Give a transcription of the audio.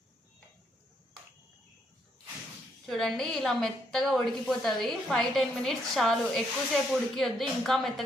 చూడండి, ఇలా మెత్తగా ఉడికిపోతుంది. 5-10 మినిట్స్ చాలు, ఎక్కువసేపు ఉడికియొద్దు, ఇంకా మెత్తగా.